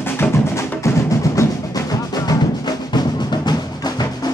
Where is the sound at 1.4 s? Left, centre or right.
Left.